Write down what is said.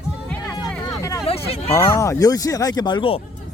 아, 여신, 이렇게 말고.